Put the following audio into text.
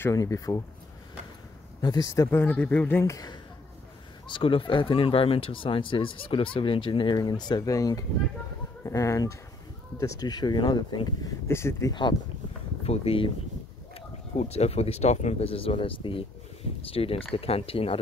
Shown you before. Now this is the Burnaby building, School of Earth and Environmental Sciences, School of Civil Engineering and Surveying. And just to show you another thing, this is the hub for the staff members as well as the students, the canteen. I